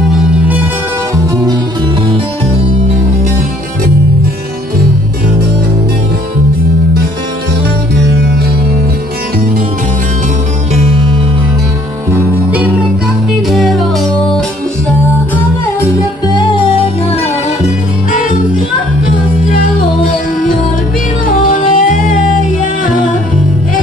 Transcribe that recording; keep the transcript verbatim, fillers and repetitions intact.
Dime, cantinero, tú sabes de pena, a los cuantos tragos me olvido de ella.